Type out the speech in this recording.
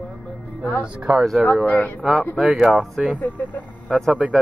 There's cars everywhere. Oh, there you go. See? That's how big that